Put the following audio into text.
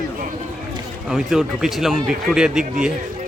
আমি তো ঢুকেছিলাম ভিক্টোরিয়ার দিক দিয়ে।